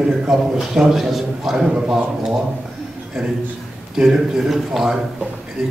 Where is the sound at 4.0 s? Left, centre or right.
Centre.